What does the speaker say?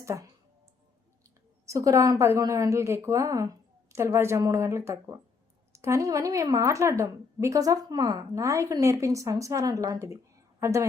శుక్రవారం 11 గంటలకి ఎక్కువ, తెల్లవారుజాము 3 గంటలకు తక్కువ. కానీ ఇవన్నీ మేము మాట్లాడడం because of మా నాయకుడు నేర్పించిన సంస్కారం లాంటిది. అర్థమైంది.